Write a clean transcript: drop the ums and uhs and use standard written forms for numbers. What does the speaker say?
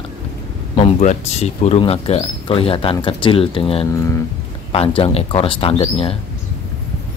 Membuat si burung agak kelihatan kecil dengan panjang ekor standarnya.